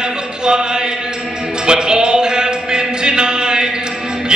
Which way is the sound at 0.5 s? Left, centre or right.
Centre.